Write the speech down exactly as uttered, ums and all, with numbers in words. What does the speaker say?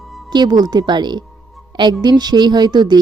কে বলতে পারে, একদিন সেই হয়তো।